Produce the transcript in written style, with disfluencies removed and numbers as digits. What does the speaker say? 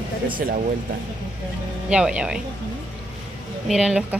Esa es la vuelta. Ya voy, ya voy. Miren los